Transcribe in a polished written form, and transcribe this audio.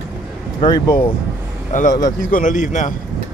Very bold. Look, look, he's going to leave now.